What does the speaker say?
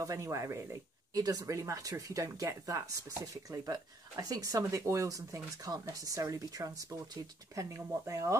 Of anywhere really. It doesn't really matter if you don't get that specifically, but I think some of the oils and things can't necessarily be transported depending on what they are.